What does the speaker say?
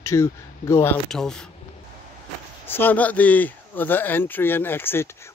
To go out of. So I'm at the other entry and exit.